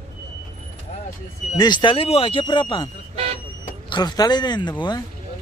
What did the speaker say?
Nechtalik bu aka propan? 40 talik endi bu, ha?